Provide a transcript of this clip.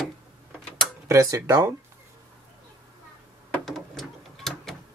Press it down.